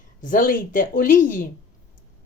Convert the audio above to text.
Залийте олії.